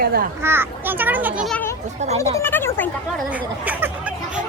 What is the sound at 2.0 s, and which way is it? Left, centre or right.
Speech, right.